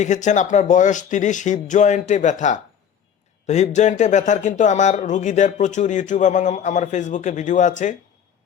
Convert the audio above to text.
লিখেছেন আপনার বয়স 30, হিপ জয়েন্টে ব্যথা। তো হিপ জয়েন্টে ব্যথার কিন্তু আমার রুগীদের প্রচুর ইউটিউব এবং আমার ফেসবুকে ভিডিও আছে।